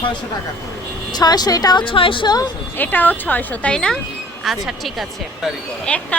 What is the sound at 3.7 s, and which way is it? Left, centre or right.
Speech, centre.